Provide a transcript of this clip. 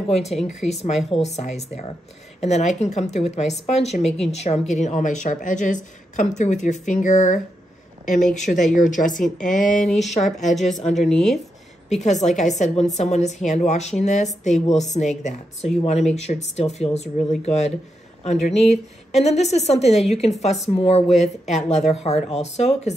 I'm going to increase my hole size there. And then I can come through with my sponge and making sure I'm getting all my sharp edges. Come through with your finger and make sure that you're addressing any sharp edges underneath, because like I said, when someone is hand washing this, they will snag that. So you want to make sure it still feels really good underneath. And then this is something that you can fuss more with at Leather Hard also, because